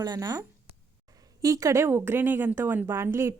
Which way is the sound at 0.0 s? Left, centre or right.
Right.